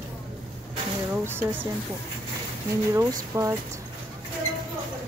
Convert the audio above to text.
May roses yan po. Mini rose pot.